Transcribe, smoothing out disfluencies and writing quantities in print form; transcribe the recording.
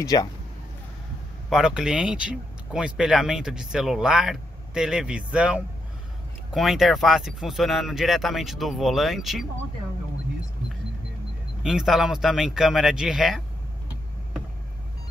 Para o cliente, com espelhamento de celular, televisão, com a interface funcionando diretamente do volante. Instalamos também câmera de ré.